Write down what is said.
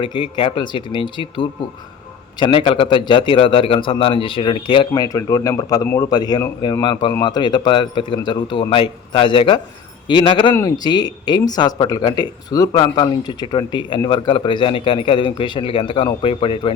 ఇప్పటికీ capital city నుంచి తూర్పు చెన్నై కలకత్తా జాతీయ రహదారికి అనుసంధానం చేసేటువంటి కీలకమైనటువంటి రోడ్డు నెంబర్ 13, 15 నిర్మాణ పనులు మాత్రం యథాప్రతిపదికన జరుగుతూ ఉన్నాయి. తాజాగా ఈ నగరం నుంచి ఎయిమ్స్ హాస్పిటల్కి, అంటే సుదూర ప్రాంతాల నుంచి వచ్చేటువంటి అన్ని వర్గాల ప్రజానీకానికి, అదేవిధంగా పేషెంట్లకి ఎంతగానో ఉపయోగపడేటువంటి.